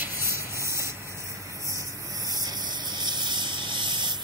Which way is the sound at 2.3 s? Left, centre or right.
Right.